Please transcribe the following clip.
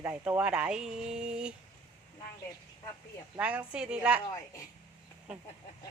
ได้ตัวใด นั่งแบบพับเพียบ นั่งจั่งซี้ดีละ เรียบร้อย